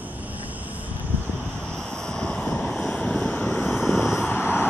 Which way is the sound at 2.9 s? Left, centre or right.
Centre.